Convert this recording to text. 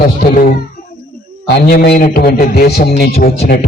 అన్యమైనటువంటి దేశం నుంచి వచ్చినటువంటి.